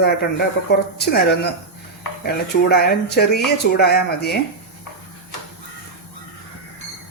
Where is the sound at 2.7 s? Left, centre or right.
Centre.